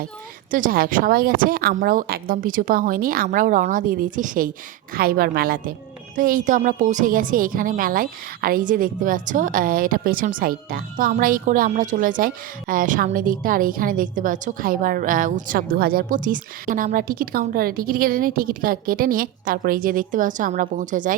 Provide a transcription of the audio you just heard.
তো যাই হোক, সবাই গেছে, আমরাও একদম পিছু পা হয়নি, আমরাও রওনা দিয়ে দিয়েছি সেই খাইবার মেলাতে। তো এই তো আমরা পৌঁছে গেছি এইখানে মেলায়। আর এই যে দেখতে পাচ্ছ এটা পেছন সাইডটা। তো আমরা এই করে আমরা চলে যাই সামনের দিকটা। আর এইখানে দেখতে পাচ্ছ খাইবার উৎসব 2025। এখানে আমরা টিকিট কাউন্টারে টিকিট কেটে নিই, টিকিট কেটে নিয়ে তারপরে এই যে দেখতে পাচ্ছ আমরা পৌঁছে যাই।